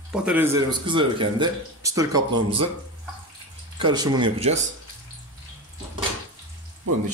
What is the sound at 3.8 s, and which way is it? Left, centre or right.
Speech, centre.